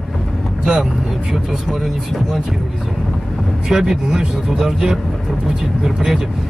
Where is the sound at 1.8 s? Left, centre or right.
Centre.